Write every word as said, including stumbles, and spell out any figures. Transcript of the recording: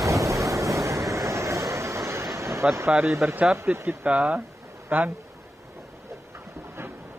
Dapat pari bercapit kita. Tahan.